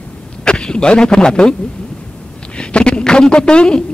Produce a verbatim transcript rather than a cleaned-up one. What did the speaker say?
Bởi nó không là tướng. Cho nên không có tướng.